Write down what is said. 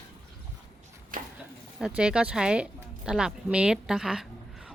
แล้วเจ๊ก็ใช้ตลับเมตรนะคะ